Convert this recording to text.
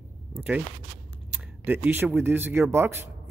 Okay, the issue with this gearbox